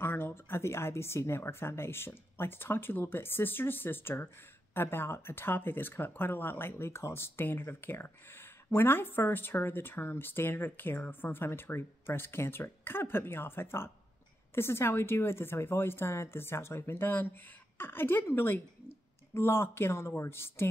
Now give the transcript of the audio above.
Arnold of the IBC Network Foundation. I'd like to talk to you a little bit, sister to sister, about a topic that's come up quite a lot lately called standard of care. When I first heard the term standard of care for inflammatory breast cancer, it kind of put me off. I thought, this is how we do it. This is how we've always done it. This is how it's always been done. I didn't really lock in on the word standard.